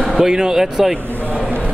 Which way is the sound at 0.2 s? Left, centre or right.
Centre.